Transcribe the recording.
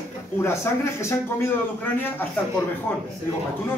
Pura sangre que se han comido de Ucrania hasta el corvejón. Y digo, pero tú no